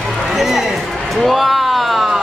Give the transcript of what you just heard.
Wow.